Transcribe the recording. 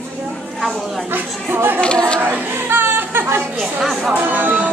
How old are you? Yeah, not how old are you?